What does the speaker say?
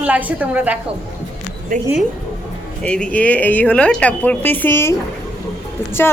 লাগছে তোমরা দেখো, দেখি এইদিকে এই হলো টাপ্পুর পিসি। তো চল।